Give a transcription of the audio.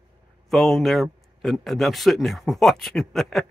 phone there, and I'm sitting there watching that.